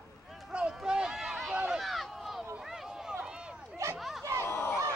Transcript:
Throw it, Greg! Throw it!